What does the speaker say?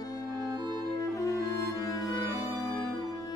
(no speech)